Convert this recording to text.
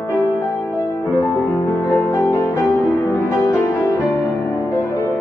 (no speech)